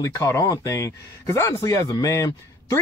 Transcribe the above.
Caught on thing. Because honestly, as a man, 3